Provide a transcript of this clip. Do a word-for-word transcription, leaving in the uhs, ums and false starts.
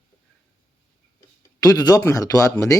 तू इथं झोपणार तू आतमध्ये.